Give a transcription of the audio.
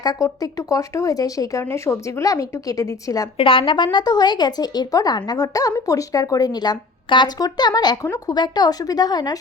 একা করতে একটু কষ্ট হয়ে যায়, সেই কারণে সবজিগুলো আমি একটু কেটে দিচ্ছিলাম। রান্না বান্না তো হয়ে গেছে, এরপর রান্নাঘরটাও আমি পরিষ্কার করে নিলাম। কাজ করতে আমার এখনও খুব একটা অসুবিধা হয় না।